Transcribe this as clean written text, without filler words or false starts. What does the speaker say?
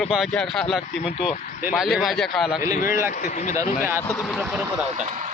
भाज्या खा लागते म्हणतो, पालेभाज्या खा लागते. त्याला वेळ लागते. तुम्ही दारू प्या, आता तुम्ही रप रप धावता.